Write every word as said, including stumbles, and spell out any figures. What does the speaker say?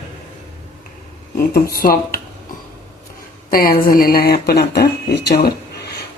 एकदम सॉफ्ट तयार झालेला आहे. आपण आता याच्यावर.